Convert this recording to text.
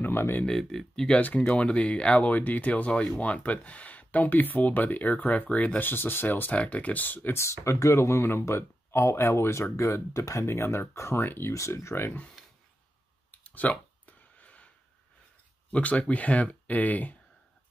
I mean, you guys can go into the alloy details all you want, but don't be fooled by the aircraft grade. That's just a sales tactic. It's a good aluminum, but all alloys are good depending on their current usage, right? So, looks like we have a